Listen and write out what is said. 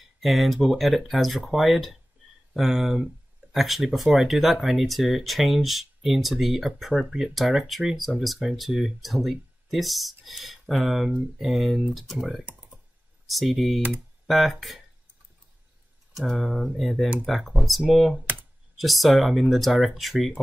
And we'll edit as required. Actually, before I do that, I need to change into the appropriate directory. So I'm just going to delete this, and I'm going to cd back, and then back once more, just so I'm in the directory.